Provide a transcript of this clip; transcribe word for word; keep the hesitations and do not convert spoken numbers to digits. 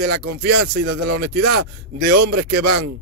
La confianza y desde la honestidad de hombres que van.